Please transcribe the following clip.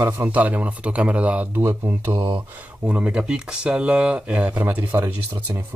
Camera frontale abbiamo una fotocamera da 2.1 megapixel, permette di fare registrazioni in Full